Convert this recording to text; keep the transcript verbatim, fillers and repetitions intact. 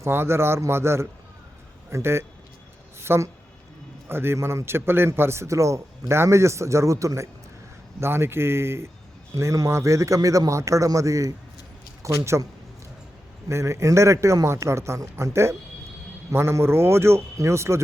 Father or mother అంటే some అది మనం చెప్పలేని పరిస్థితిలో డ్యామేజెస్ జరుగుతున్నాయి. దానికి నేను మా వేదిక మీద మాట్లాడడం అది కొంచెం నేను ఇండైరెక్ట్గా మాట్లాడతాను. అంటే మనము రోజు న్యూస్లో.